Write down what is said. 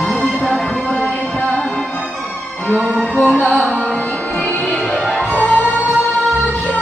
涙こらえた横顔に。